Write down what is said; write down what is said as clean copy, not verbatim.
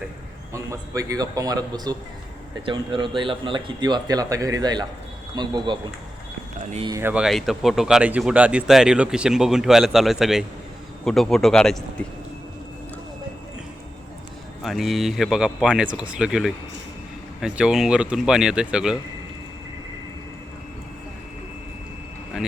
मग मस्तपैकी गप्पा मारत बसू. त्याच्यावरून ठरवता येईल आपल्याला किती वाजतील आता घरी जायला. मग बघू आपण. आणि हे बघा, इथं फोटो काढायची कुठं आधीच तयारी, लोकेशन बघून ठेवायला चालू आहे सगळे, कुठं फोटो काढायची ती. आणि हे बघा, पाण्याचं कसलं गेलोय, ह्याच्यावरून वरतून पाणी येतं आहे सगळं. आणि.